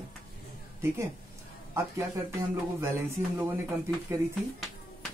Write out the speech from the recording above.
ठीक है। अब क्या करते हैं हम लोगों, वैलेंसी हम लोगों ने कंप्लीट करी थी।